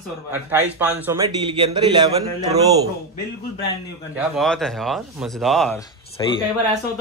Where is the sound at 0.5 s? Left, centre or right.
Centre.